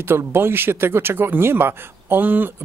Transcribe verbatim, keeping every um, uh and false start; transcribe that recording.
Boi się tego, czego nie ma. On